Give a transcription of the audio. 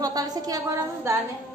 Botava isso aqui agora não dá, né?